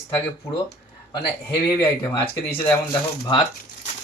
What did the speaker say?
থাকে পুরো, মানে heavy heavy item. আজকে দিয়েছে যেমন দেখো ভাত।